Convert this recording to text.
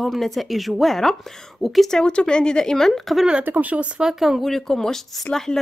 نتائج واعرة. وكيف تعودتوا من عندي دائما قبل ما نعطيكم شي وصفه كنقول لكم واش تصلح.